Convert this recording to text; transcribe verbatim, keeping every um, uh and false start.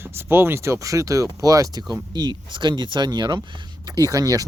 З повністю обшитою пластиком і з кондиціонером. І, звісно,